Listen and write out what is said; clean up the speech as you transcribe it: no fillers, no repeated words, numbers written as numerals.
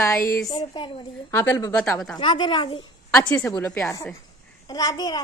Guys. मेरे पैर भरिए। हाँ पहले बता बता। राधे राधे। अच्छे से बोलो प्यार से। राधे राधे।